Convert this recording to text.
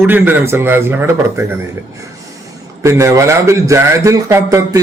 കൂടിയുണ്ട് നബി സല്ലല്ലാഹു അലൈഹി വസല്ലമയുടെ പ്രത്യേകതയിൽ. പിന്നെ വലാബിൽ ജാദിൽ ഖത്തത്തി.